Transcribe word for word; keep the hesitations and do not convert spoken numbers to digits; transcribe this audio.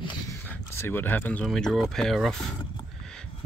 Let's see what happens when we draw power off.